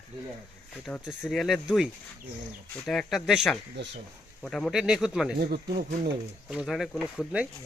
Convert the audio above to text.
এটা হচ্ছে সিরিয়ালের 2। এটা একটা দেশাল, দেশাল। মোটামুটি নিখুঁত মানে, নিখুঁত, কোনো খুন নেই। কোনো ধরনের কোনো খুঁত নেই।